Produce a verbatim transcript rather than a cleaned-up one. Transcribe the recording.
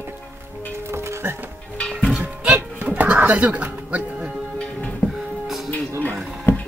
大丈夫か？うん、どうも。